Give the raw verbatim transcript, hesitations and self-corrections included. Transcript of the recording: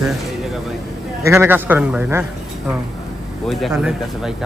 এই জায়গা ভাই। এখানে কাজ করেন ভাই না? ও ওই দেখা যাইতাছে ভাই।